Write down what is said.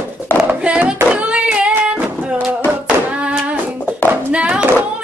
Forever till the end of time. Now.